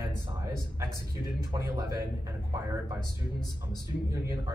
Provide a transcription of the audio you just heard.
Size, executed in 2011 and acquired by students on the Student Union.